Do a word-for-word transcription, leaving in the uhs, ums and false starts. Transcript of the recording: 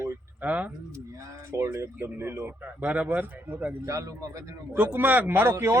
હા. છોડ એકદમ લીલો. બરાબર. ટૂંકમાં મારો કેવો.